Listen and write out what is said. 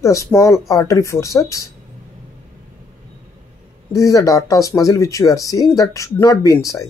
The small artery forceps. This is the dartos muscle which you are seeing, that should not be incised.